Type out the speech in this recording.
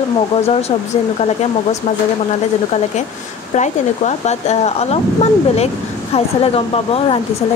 মগজৰ চব্জি এনেকুৱা লাগে, মগজ মাজেৰে বনালে যেনেকুৱা লাগে প্ৰায় তেনেকুৱা, বাট অলপমান বেলেগ। খাই চালে গম পাব, ৰান্ধি চালে।